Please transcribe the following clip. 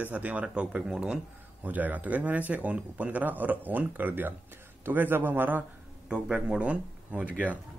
साथ ही हमारा talkback mode on हो जाएगा। तो गाइस मैंने इसे ऑन ओपन करा और ऑन कर दिया। तो गाइस अब हमारा talkback mode on हो गया।